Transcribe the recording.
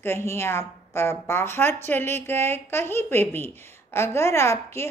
कहीं आप बाहर चले गए, कहीं पे भी अगर आपके